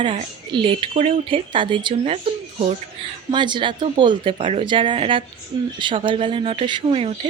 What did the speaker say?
যারা লেট করে ওঠে তাদের জন্য এখন ভোর, মাঝরাতও বলতে পারো। যারা রাত সকালবেলা 9টার সময় ওঠে।